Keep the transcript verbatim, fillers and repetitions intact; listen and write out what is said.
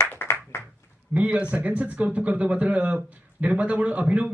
मी अ, सगळ्यांचंच कौतुक करतो, मात्र अ, निर्माता म्हणून अभिनव.